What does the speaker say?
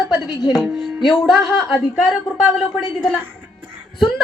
पदवी घेणे, एवढा हा अधिकार कृपावलोकने दिला. सुंदर.